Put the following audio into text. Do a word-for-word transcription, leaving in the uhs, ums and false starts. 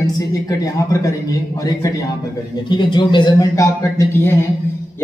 से एक कट यहाँ पर करेंगे और एक कट यहाँ पर करेंगे, ठीक है। जो मेजरमेंट आप कट ने किए हैं।